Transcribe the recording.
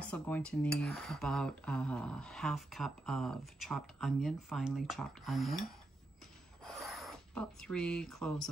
Also going to need about a half cup of chopped onion, finely chopped onion, about 3 cloves.